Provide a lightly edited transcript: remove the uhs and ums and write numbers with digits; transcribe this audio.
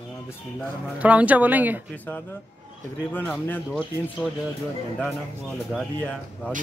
थोड़ा ऊंचा बोलेंगे। नकवी साहब, तकरीबन हमने 200-300 जो झंडा ना वो लगा दिया है।